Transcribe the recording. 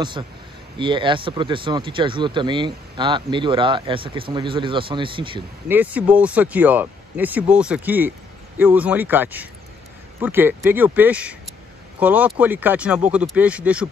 E essa proteção aqui te ajuda também a melhorar essa questão da visualização nesse sentido. Nesse bolso aqui, ó, nesse bolso aqui eu uso um alicate. Por quê? Peguei o peixe, coloco o alicate na boca do peixe, deixo o